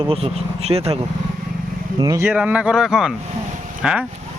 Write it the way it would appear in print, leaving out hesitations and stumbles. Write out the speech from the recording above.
বসো, শুয়ে থাকো। নিজে রান্না করো এখন? হ্যাঁ।